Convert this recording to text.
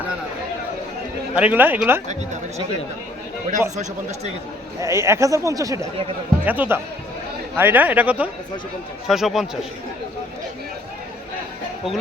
আর এগুলা এগুলা? একই দাম, এটা সব এক দাম। ওটা 650 টাকা কেজি। 1050 এটা এত দাম। আর এটা এটা কত? 650। 650। ওগুলো।